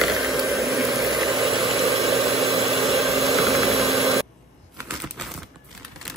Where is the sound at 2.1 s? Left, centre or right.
Centre.